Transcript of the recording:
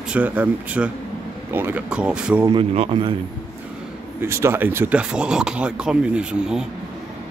Empty, empty. Don't want to get caught filming, you know what I mean? It's starting to definitely look like communism though.